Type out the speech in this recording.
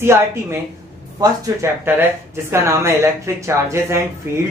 NCERT में first जो chapter है जिसका नाम है electric charges and field.